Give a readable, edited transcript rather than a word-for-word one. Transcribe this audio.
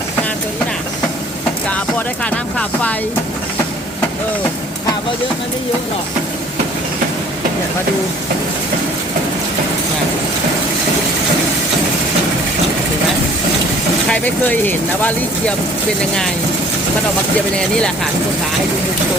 งานตัวนี้น่ะ กะพอได้ค่าน้ำค่าไฟ เออถามว่าเยอะไหมไม่เยอะหรอก เนี่ยมาดู นะ เห็นไหม ใครไม่เคยเห็นนะว่ารีดเกลียวเป็นยังไง มันออกมาเกลียวเป็นยังไงนี่แหละค่ะทุกคนขาให้ดูมุมตรง